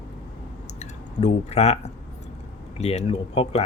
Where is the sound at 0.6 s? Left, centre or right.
Left.